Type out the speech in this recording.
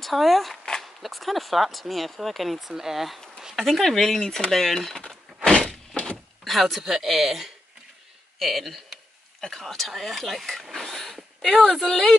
Tire looks kind of flat to me. I feel like I need some air. I think I really need to learn how to put air in a car tire. Like, ew, there's a lady.